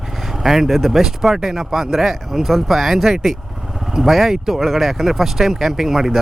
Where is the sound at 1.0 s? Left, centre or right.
Centre.